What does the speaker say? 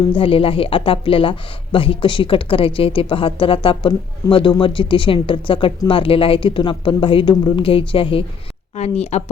झालेला आहे. आता आपल्याला बाही कशी कट करायची आहे ते पहा. तर आता आपण मधोमध जिथे सेंटरचा कट मारलेला आहे तिथून आपण बाही दुमडून घ्यायची आहे आणि आपण.